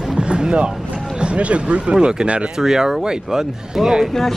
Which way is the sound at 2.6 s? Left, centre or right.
Centre.